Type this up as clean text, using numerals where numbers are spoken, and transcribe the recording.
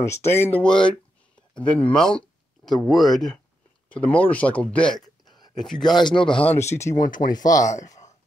Going to stain the wood and then mount the wood to the motorcycle deck. If you guys know the Honda CT125,